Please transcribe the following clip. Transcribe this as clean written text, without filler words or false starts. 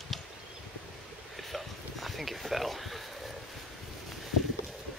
It fell. I think it fell.